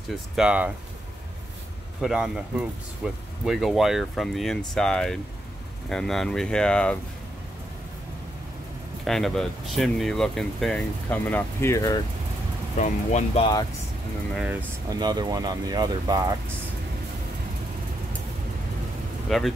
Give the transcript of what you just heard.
Just put on the hoops with WiggleWire from the inside, and then we have kind of a chimney looking thing coming up here from one box, and then there's another one on the other box. But